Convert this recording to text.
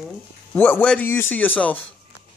Where do you see yourself?